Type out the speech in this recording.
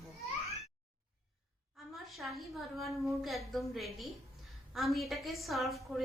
আমার শাহি ভারওয়ান মুরগ একদম রেডি। আমি এটাকে সার্ভ করে।